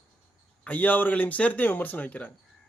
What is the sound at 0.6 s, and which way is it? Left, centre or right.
Speech, left.